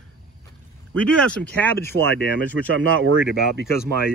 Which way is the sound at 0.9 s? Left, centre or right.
Centre.